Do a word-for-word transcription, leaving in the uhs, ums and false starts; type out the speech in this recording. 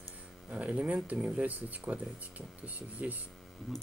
Элементами являются эти квадратики. То есть их здесь.